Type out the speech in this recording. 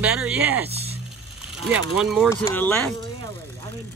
Better, yes. Yeah, one more to the left. Really? I mean,